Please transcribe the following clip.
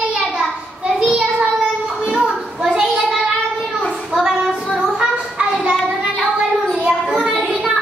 شيد، ففيه صلى المؤمنون وشيد العاملون وبنى الصروح أجدادنا الأولون ليكون البناء.